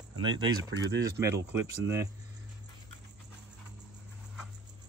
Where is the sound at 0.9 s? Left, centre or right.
Centre.